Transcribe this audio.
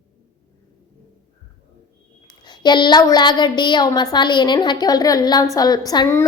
ಎಲ್ಲ ಉಳ್ಳಾಗಡ್ಡಿ ಅವು ಮಸಾಲೆ ಏನೇನು ಹಾಕ್ಯವಲ್ರಿ ಎಲ್ಲ ಒಂದು ಸ್ವಲ್ಪ ಸಣ್ಣ.